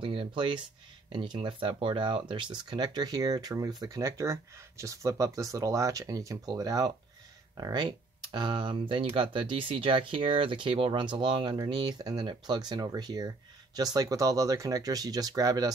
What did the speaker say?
Holding it in place, and you can lift that board out. There's this connector here. To remove the connector, just flip up this little latch and you can pull it out. All right. Then you got the DC jack here. The cable runs along underneath and then it plugs in over here. Just like with all the other connectors, you just grab it as